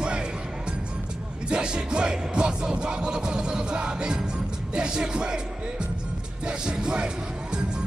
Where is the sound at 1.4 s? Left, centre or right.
Centre.